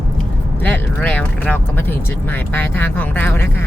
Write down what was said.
และแล้วเราก็มาถึงจุดหมายปลายทางของเรานะคะ